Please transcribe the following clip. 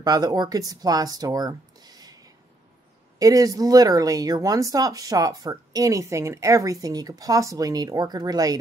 By the Orchid Supply Store. It is literally your one-stop shop for anything and everything you could possibly need orchid related.